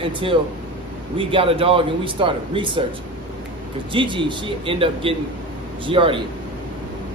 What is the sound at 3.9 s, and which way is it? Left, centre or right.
A man's voice, centre.